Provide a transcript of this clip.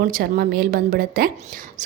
ಚರ್ಮ ಮೇಲೆ ಬಂದುಬಿಡುತ್ತೆ.